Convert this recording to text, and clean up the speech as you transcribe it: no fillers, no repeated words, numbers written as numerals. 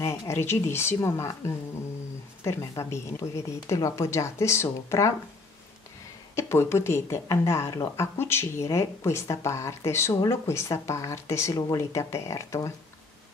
È rigidissimo, ma per me va bene. Poi vedete, lo appoggiate sopra e poi potete andarlo a cucire questa parte, solo questa parte se lo volete aperto.